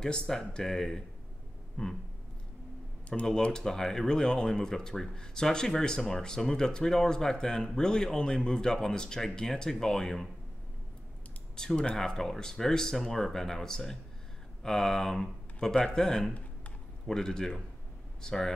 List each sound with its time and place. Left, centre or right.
0.0 s speech: centre
3.1 s speech: centre
11.5 s speech: centre